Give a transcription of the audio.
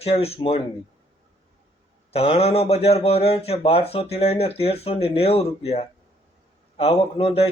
28 મણની. ધાણાનો બજાર ભાવ રહ્યો છે 1200થી લઈને 1390 રૂપિયા. આવક નોંધાઈ.